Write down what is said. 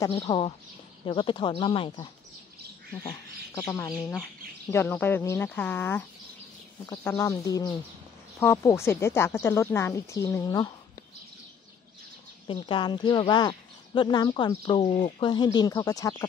จะไม่พอ เดี๋ยวก็ไปถอนมาใหม่ค่ะ นะคะ ก็ประมาณนี้เนาะหย่อนลงไปแบบนี้นะคะ แล้วก็ตะล่อมดิน พอปลูกเสร็จยายจ๋าก็จะรดน้ำอีกทีหนึ่งเนาะ เป็นการที่แบบว่ารดน้ำก่อนปลูกเพื่อให้ดินเขากระชับกับ